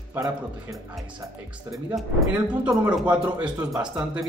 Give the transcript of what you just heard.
para proteger a esa extremidad. En el punto número 4, esto es bastante